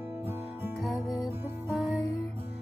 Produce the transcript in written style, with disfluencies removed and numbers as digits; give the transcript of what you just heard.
Covet the fire.